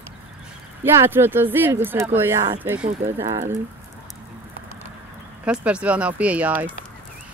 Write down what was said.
Jāatrod tos zirgus, ar ko jāt vai kaut ko tādu. Kaspars vēl nav piejājis.